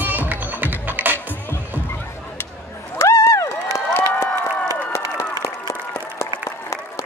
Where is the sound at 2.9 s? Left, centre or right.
Left.